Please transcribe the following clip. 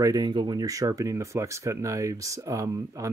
Right angle when you're sharpening the Flexcut knives on